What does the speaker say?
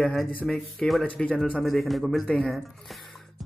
है, जिसमें केवल HD channels हमें देखने को मिलते हैं।